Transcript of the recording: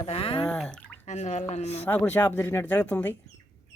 కదా, అందువల్ల అన్నమాట. సాగుడు చేప తిరిగినట్టు జరుగుతుంది.